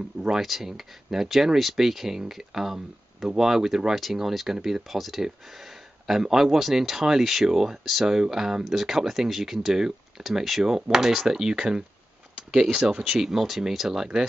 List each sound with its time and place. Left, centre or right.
0.4 s speech: centre